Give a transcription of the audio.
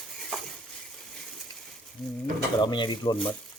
ผักกะเดาแม่ใหญ่วิกหล่นหมด